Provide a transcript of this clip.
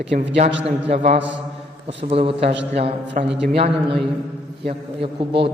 Таким вдячним для вас, особливо теж для Франі Дем'янівної, яку Бог